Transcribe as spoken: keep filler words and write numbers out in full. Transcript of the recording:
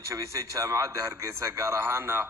Jabisay Jaamacadda Hargeysa, gaar ahaana.